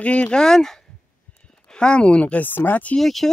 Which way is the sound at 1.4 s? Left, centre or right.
Centre.